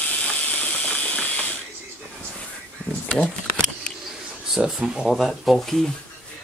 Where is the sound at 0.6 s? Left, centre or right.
Left.